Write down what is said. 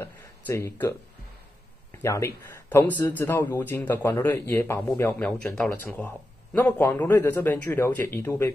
这一个压力。同时，直到如今的广东队也把目标瞄准到了陈国豪。那么广东队的这边，据了解，一度被。